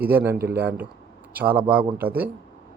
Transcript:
ఇదేనండి ల్యాండ్, చాలా బాగుంటుంది.